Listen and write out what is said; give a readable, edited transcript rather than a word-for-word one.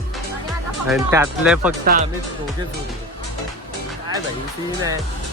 आणि त्यातले फक्त आम्ही दोघेच उरलो. काय भाई सीन आहे.